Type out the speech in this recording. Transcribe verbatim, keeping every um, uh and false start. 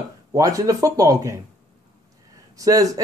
watching the football game. Says